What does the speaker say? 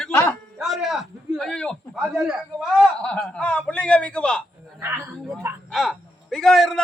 யாரு? ஐயோ. வாத்தியார் விக்குவா? பிள்ளைங்க விக்குவா? பிகா இருந்தா.